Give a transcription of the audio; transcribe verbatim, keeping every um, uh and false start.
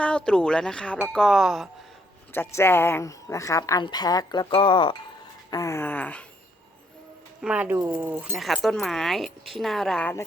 าตรู่แล้วนะครับ แล้วก็ จัดแจงนะครับ unpack แล้วก็ อ่า มาดูนะคะต้นไม้ที่หน้าร้านนะ